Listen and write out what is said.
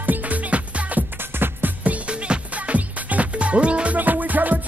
Remember, we carry.